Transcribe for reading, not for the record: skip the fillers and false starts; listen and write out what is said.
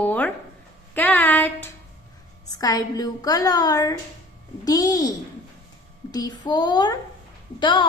Cat, sky blue color. D. D for dog.